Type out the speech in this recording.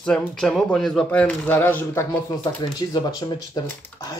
Czemu? Bo nie złapałem zaraz, żeby tak mocno zakręcić. Zobaczymy, czy teraz...